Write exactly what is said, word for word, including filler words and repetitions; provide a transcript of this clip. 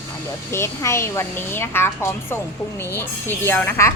เดี๋ยว test ให้วันนี้นะคะ พร้อมส่งพรุ่งนี้ทีเดียวนะคะ